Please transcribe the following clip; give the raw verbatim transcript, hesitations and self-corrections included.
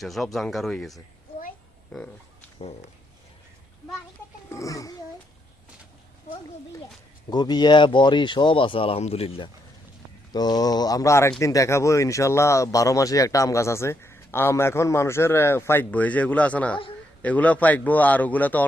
সব জাঙ্কার হয়ে গেছে। গবিয়া বড়ি সব আছে আলহামদুলিল্লাহ। তো আমরা আরেকদিন দেখাবো ইনশাল্লাহ। বারো মাসে একটা আম গাছ আছে, আম এখন মানুষের ফাইকবো, এই যে এগুলো আছে না, এগুলো ফাইকবো, আর ওগুলো তো।